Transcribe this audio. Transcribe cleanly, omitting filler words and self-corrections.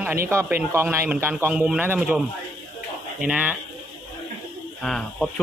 อันนี้ก็เป็นกองในเหมือนกันกองมุมนะท่านผู้ชม นี่นะ ครบชุด